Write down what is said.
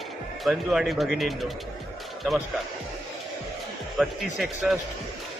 बंधू आणि भगिनींनो, नमस्कार. 3261.